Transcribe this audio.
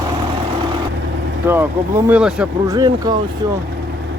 Так, обломилася пружинка ось.